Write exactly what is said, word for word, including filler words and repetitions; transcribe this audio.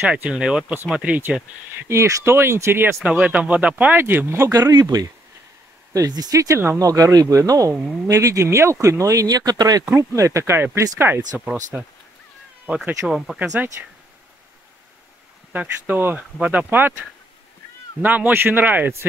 Замечательный, вот посмотрите. И что интересно в этом водопаде, много рыбы. То есть действительно много рыбы. Ну, мы видим мелкую, но и некоторая крупная такая, плескается просто. Вот хочу вам показать. Так что водопад нам очень нравится.